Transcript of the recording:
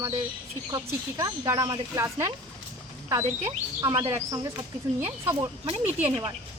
আমাদের শিক্ষক শিক্ষিকা যারা আমাদের ক্লাস নেন তাদেরকে আমাদের একসঙ্গে সব কিছু নিয়ে সব মানে মিটিয়ে নেওয়ার।